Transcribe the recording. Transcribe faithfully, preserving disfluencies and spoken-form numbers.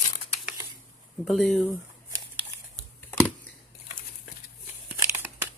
Blue.